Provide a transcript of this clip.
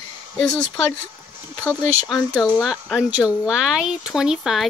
This was published on July 25,